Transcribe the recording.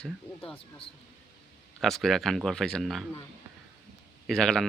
10 বছর। কাজ করে খান, ঘর পাইছেন না? না। এই জায়গাটার।